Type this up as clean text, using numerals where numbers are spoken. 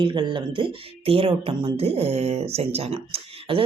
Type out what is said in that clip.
கோயில்களில் வந்து தேரோட்டம் வந்து செஞ்சாங்க. அதாவது.